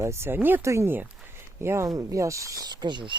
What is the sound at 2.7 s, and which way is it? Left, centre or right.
Speech, right.